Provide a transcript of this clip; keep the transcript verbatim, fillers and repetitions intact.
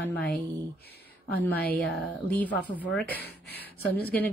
On my on my uh, leave off of work. So I'm just gonna